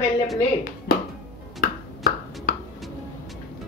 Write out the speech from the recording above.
पहन ले अपने।